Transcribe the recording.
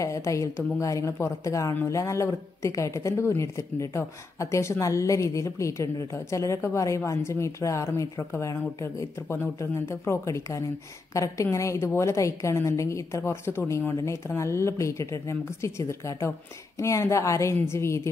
തയ്യൽ തുമ്പും കാര്യങ്ങളും പുറത്ത് കാണൂല, നല്ല വൃത്തിക്കായിട്ട് തന്നെ തുന്നിയെടുത്തിട്ടുണ്ട് കേട്ടോ. അത്യാവശ്യം നല്ല രീതിയിൽ പ്ലീറ്റ് ഉണ്ട് കേട്ടോ. ചിലരൊക്കെ പറയും 5 മീറ്റർ 6 മീറ്ററൊക്കെ വേണം കുട്ടികൾക്ക്, ഇത്ര പോകുന്ന കുട്ടികൾക്ക് ഇങ്ങനത്തെ ഫ്രോക്ക് അടിക്കാൻ. കറക്റ്റ് ഇങ്ങനെ ഇതുപോലെ തയ്ക്കുകയാണെന്നുണ്ടെങ്കിൽ ഇത്ര കുറച്ച് തുണിയും കൊണ്ട് തന്നെ ഇത്ര നല്ല പ്ലീറ്റ് ഇട്ടിട്ട് നമുക്ക് സ്റ്റിച്ച് ചെയ്തെടുക്കാം കേട്ടോ. ഇനി ഞാനിത് 1/2 ഇഞ്ച് വീതി.